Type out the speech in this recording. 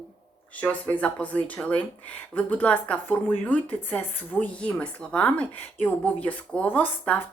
Щось ви запозичили. Ви, будь ласка, формулюйте це своїми словами і обов'язково ставте.